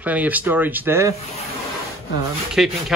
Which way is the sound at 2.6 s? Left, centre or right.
Centre.